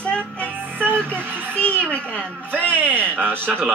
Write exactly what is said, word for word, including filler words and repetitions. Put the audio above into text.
It's so good to see you again. Van! Our satellite.